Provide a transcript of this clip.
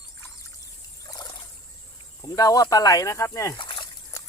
ผมเดาว่าปลาไหลนะครับเนี่ย